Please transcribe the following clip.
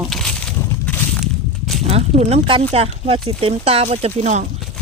อ่ะหลุนน้ำกันจ้ะว่าสิเต็มตาบ่จ้ะพี่น้อง